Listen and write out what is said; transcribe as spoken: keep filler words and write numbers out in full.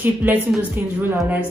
Keep letting those things rule our lives.